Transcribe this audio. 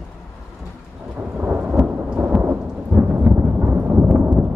(no speech)